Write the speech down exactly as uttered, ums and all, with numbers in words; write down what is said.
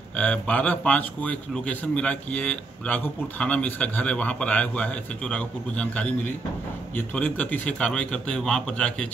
बारह पाँच को एक लोकेशन मिला कि ये राघोपुर थाना में इसका घर है, वहाँ पर आया हुआ है। S H O Raghopur को जानकारी मिली, ये त्वरित गति से कार्रवाई करते हुए वहाँ पर जाके।